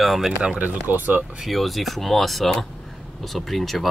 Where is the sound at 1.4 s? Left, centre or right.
Centre.